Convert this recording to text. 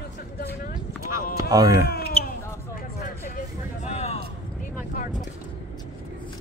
Something going on? Oh yeah. Leave my car.